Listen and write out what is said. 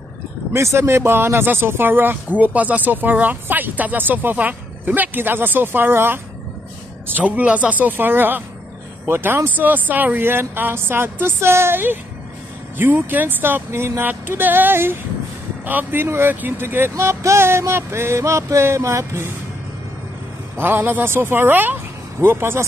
Mi seh mi born as a sufferer, grow up as a sufferer, fight as a sufferer, fi mek it as a sufferer, struggle as a sufferer. But I'm so sorry and I'm sad to say, you can't stop me, not today. I've been working to get my pay, my pay, my pay, my pay. Born as a sufferer, grow up as a